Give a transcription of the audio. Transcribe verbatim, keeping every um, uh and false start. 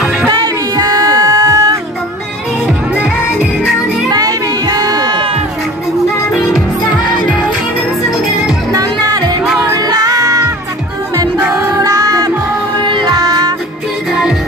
Baby you, Baby you, 난 나를 몰라. 자꾸 맴돌아 몰라. 그걸.